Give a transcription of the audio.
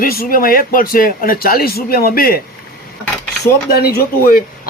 30 રૂપિયામાં એક પડશે અને 40 રૂપિયામાં બે. સોપદાની જોતું હોય.